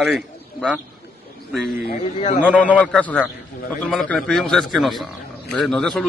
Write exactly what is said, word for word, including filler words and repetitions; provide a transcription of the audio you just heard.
Ley, ¿va? Y pues no, no, no va al caso, o sea, nosotros más lo que le pedimos es que nos, nos dé solución.